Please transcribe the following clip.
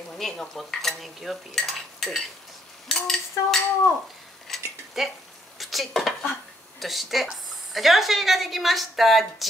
最後に残ったネギをピヤッと入れます。美味しそう。でプチッとして上水ができました。